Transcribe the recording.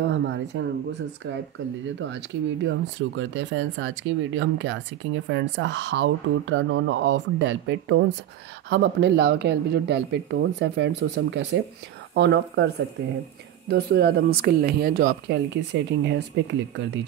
हमारे चैनल को सब्सक्राइब कर लीजिए। तो आज की वीडियो हम शुरू करते हैं फ्रेंड्स। आज की वीडियो हम क्या सीखेंगे friends, how to turn on off dial pad tones. हम अपने लावा चैनल पे जो डेल पे टोन्स है फ्रेंड्स उसे हम कैसे ऑन ऑफ कर सकते हैं। दोस्तों ज़्यादा मुश्किल नहीं है, जो आपके चैनल की सेटिंग है उस पर क्लिक कर दीजिए।